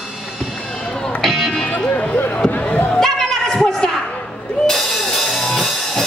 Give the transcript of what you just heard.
¡Dame la respuesta!